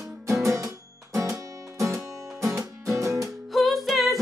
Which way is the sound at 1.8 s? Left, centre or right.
Right.